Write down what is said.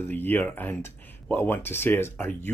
The year, and what I want to say is, are you